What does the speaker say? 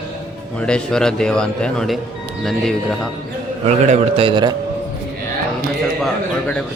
ಮುರುಡೇಶ್ವರ ದೇವ ಅಂತ ನೋಡಿ, ನಂದಿ ವಿಗ್ರಹ ಒಳಗಡೆ ಬಿಡ್ತಾ ಇದ್ದಾರೆ. ಇನ್ನೊಂದು ಸ್ವಲ್ಪ ಒಳಗಡೆ.